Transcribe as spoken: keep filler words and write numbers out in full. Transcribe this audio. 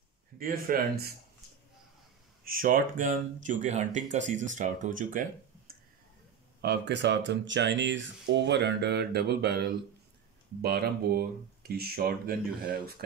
Dear friends, shotgun चूँकि hunting का season start हो चुका है, आपके साथ हम Chinese over under double barrel बारह बोर की शॉटगन जो है उसका।